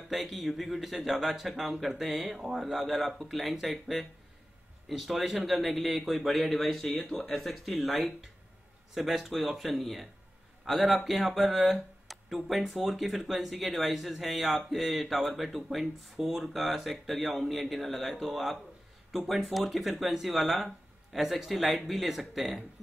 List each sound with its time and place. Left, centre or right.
0.1 s speech: centre